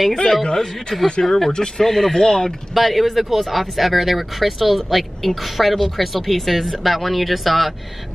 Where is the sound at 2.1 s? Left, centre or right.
Left.